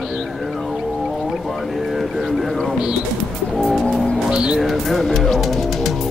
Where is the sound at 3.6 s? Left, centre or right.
Centre.